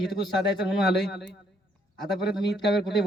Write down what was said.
हितगुज साधायचं म्हणून आलोय. आतापर्यंत मी इतका वेळ कुठे.